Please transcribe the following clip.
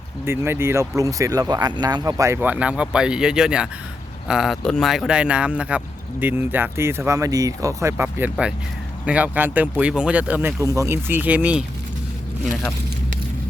ดินไม่ดีเราปรุงเสร็จเราก็อัดน้ำเข้าไปพออัดน้ำเข้าไปเยอะๆเนี่ย ต้นไม้ก็ได้น้ำนะครับ ดินจากที่สภาพไม่ดีก็ค่อยปรับเปลี่ยนไป นะครับ การเติมปุ๋ยผมก็จะเติมในกลุ่มของอินทรีย์เคมี นี่นะครับ